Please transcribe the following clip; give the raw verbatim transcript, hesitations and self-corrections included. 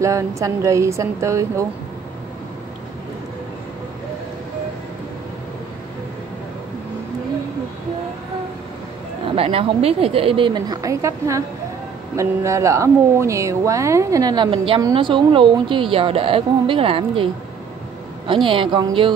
Lên xanh rì xanh tươi luôn. À, bạn nào không biết thì cái i bê mình hỏi cách ha. Mình lỡ mua nhiều quá cho nên là mình dăm nó xuống luôn, chứ giờ để cũng không biết làm gì. Ở nhà còn dư.